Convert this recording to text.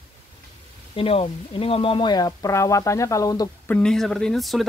Ini Om, ini ngomong-ngomong ya, perawatannya kalau untuk benih seperti ini sulit.